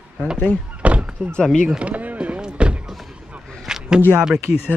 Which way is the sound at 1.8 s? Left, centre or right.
Right.